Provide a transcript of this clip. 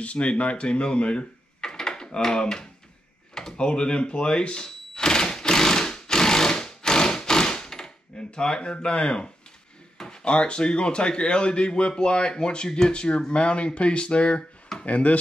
Just need 19 millimeter. Hold it in place and tighten her down. All right, so you're gonna take your LED whip light once you get your mounting piece there, and this